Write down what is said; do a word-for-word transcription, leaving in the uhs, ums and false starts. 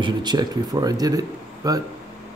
I should have checked before I did it, but.